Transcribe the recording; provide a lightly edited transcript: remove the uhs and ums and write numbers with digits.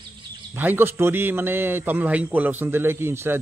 ଭାଇଙ୍କ ଷ୍ଟୋରି, ମାନେ ତମେ ଭାଇଙ୍କୁ କୋଲାବରେସନ୍ ଦେଲେ କି ଇନଷ୍ଟା।